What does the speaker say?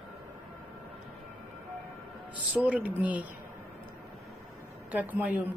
40 дней, как в моем